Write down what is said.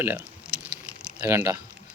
അത് കണ്ട.